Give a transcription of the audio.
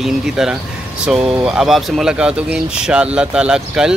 की तरह। सो अब आपसे मुलाकात होगी इंशाअल्लाह ताला कल।